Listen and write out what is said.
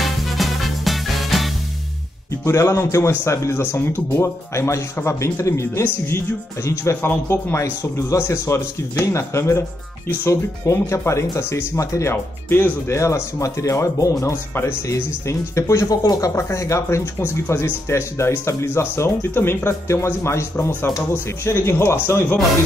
E por ela não ter uma estabilização muito boa, a imagem ficava bem tremida. Nesse vídeo a gente vai falar um pouco mais sobre os acessórios que vem na câmera e sobre como que aparenta ser esse material, peso dela, se o material é bom ou não, se parece ser resistente. Depois eu vou colocar para carregar para a gente conseguir fazer esse teste da estabilização e também para ter umas imagens para mostrar para vocês. Chega de enrolação e vamos abrir.